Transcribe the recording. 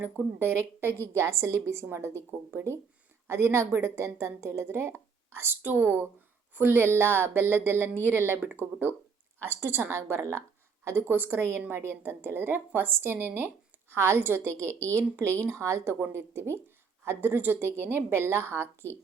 ಡೈರೆಕ್ಟಾಗಿ ಗ್ಯಾಸಲ್ಲಿ ಬಿಸಿ ಮಾಡೋದಕ್ಕೆ ಹೋಗಬೇಡಿ. ಅದೇನಾಗ್ಬಿಡುತ್ತೆ ಅಂತಂತೇಳಿದ್ರೆ ಅಷ್ಟು ಫುಲ್ ಎಲ್ಲ ಬೆಲ್ಲದ್ದೆಲ್ಲ ನೀರೆಲ್ಲ ಬಿಟ್ಕೊಬಿಟ್ಟು ಅಷ್ಟು ಚೆನ್ನಾಗಿ ಬರಲ್ಲ. ಅದಕ್ಕೋಸ್ಕರ ಏನು ಮಾಡಿ ಅಂತಂತೇಳಿದ್ರೆ ಫಸ್ಟೇನೇ ಹಾಲು ಜೊತೆಗೆ ಏನು ಪ್ಲೇನ್ ಹಾಲು ತೊಗೊಂಡಿರ್ತೀವಿ ಅದ್ರ ಜೊತೆಗೇ ಬೆಲ್ಲ ಹಾಕಿ.